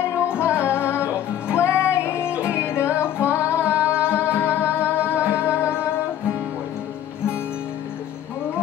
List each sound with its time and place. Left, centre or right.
0.3 s music: left
2.0 s music: centre
2.4 s music: left